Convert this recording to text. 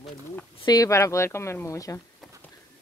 Sí, para poder comer mucho.